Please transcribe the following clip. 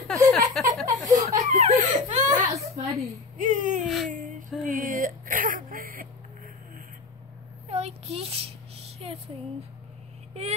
That's funny. I keep kissing.